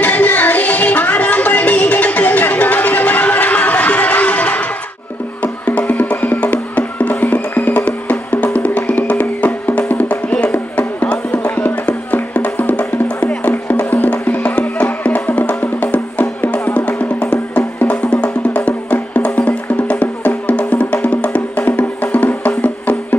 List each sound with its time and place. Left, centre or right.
0.0 s music: left